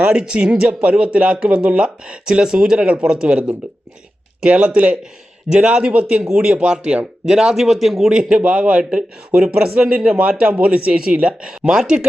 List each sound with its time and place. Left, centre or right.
0.1 s a man's voice: right
0.6 s a man's voice: right
4.4 s a man's voice: right; by 8.1 s centre
8.1 s a man's voice: centre
8.4 s a man's voice: right